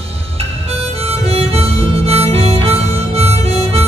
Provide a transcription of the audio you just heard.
(no speech)